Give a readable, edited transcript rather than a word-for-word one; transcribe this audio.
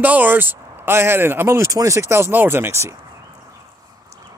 I had in. I'm going to lose $26,000 MXC.